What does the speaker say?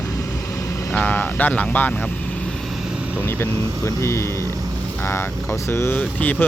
ด้านหลังบ้านครับ ตรงนี้เป็นพื้นที่ เขาซื้อที่เพิ่ม